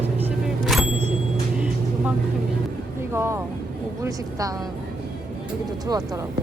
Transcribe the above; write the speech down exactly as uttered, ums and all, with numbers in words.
십일 불 삼십. 그만큼이. 이거 오불 식당 여기도 들어왔더라고요.